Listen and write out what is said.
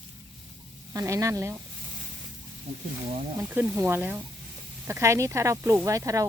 มันไอ้นั่นแล้ว มันขึ้นหัวแล้ว มันขึ้นหัวแล้ว ตะไคร้นี่ถ้าเราปลูกไว้ถ้าเรา